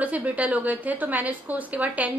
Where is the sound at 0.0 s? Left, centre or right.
Right.